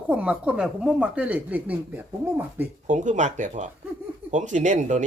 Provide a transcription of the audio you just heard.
ความมักความแม่ผมบ่มักได้เลข 18 ผมบ่มักเด้ ผมคือมักแต่พ่อ ผมสิเน้นตัวนี้